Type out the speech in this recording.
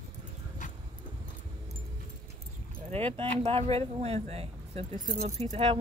Got everything about ready for Wednesday. Except this little piece of hair.